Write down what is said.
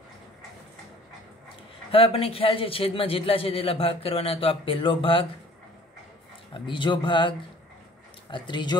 હવે આપણને ખ્યાલ છે, છેદમાં જેટલા છે તેટલા ભાગ કરવાના. તો આ પહેલો ભાગ, આ બીજો ભાગ, આ ત્રીજો.